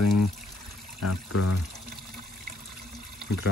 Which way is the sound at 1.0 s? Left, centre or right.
Left.